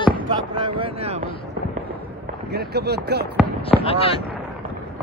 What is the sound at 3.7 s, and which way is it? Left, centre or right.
Speech, centre.